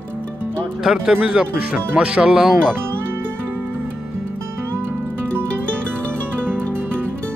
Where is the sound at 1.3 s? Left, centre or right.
Right.